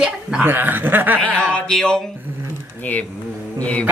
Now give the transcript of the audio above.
Nah. Ayo, ciung. Nyim, nyim.